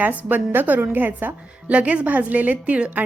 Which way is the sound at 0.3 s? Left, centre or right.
Right.